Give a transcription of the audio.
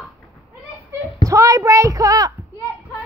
Tiebreaker.